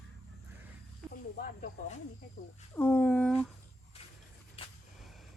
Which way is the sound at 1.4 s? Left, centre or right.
Left.